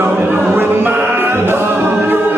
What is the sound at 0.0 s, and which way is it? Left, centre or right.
Music, right.